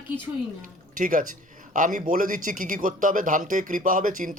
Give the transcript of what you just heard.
কিছুই না। ঠিক আছে, আমি বলে দিচ্ছি কি কি করতে হবে, ধাম থেকে কৃপা হবে, চিন্তা।